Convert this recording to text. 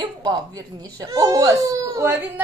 Не впав, вірніше. О, Господи, ой, він.